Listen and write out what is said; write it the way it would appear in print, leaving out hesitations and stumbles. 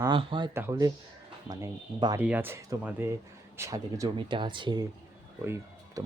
হয় তাহলে মানে বাড়ি আছে তোমাদের, সাধের জমিটা আছে, ওই।